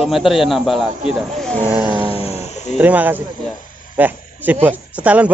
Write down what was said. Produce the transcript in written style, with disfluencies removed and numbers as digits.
Meter ya nambah lagi dah. Nah, Jadi, terima kasih. Ya. Si bos, setelan.